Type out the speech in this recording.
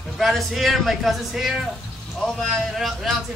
My brother's here, my cousin's here, all my relatives.